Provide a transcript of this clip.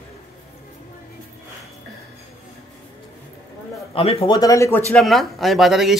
আমি খবর দালালি করছিলাম না, আমি বাজারে গিয়ে।